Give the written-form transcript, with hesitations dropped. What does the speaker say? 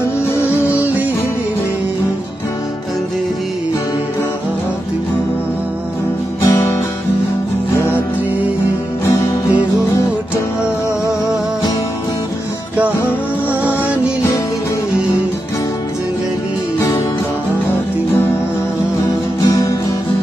हिँड्ने अँधेरी रातमा यात्री एउटा कहानी लेख्ने जङ्गली पातमा।